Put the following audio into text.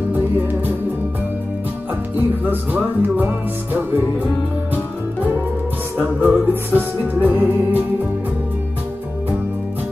От их названий ласковых становится светлей.